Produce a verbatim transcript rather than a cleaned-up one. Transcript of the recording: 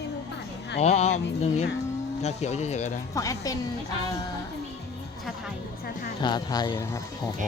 อ๋อเอาหนึ่งนี้ชาเขียวเฉยๆก็ได้ ของแอดเป็นเอ่อชาไทย ชาไทย ชาไทยนะครับโอ้โห